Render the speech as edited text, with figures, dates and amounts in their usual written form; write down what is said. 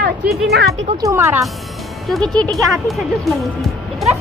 चींटी ने हाथी को क्यों मारा? क्योंकि चींटी के हाथी से दुश्मनी थी। इतना।